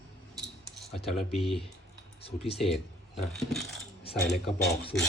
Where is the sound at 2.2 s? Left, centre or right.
Centre.